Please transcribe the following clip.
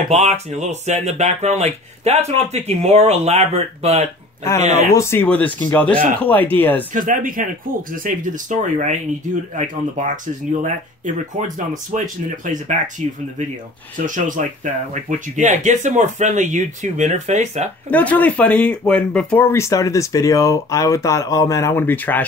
Box and your little set in the background. Like, that's what I'm thinking. More elaborate, but I don't know. We'll see where this can go. There's some cool ideas. Because that'd be kind of cool. Because say if you did the story, right, and you do it like on the boxes and do all that, it records it on the Switch and then it plays it back to you from the video. So it shows like what you did. Yeah, get some more friendly YouTube interface. No, it's really funny when before we started this video, I would thought, oh man, I want to be trash.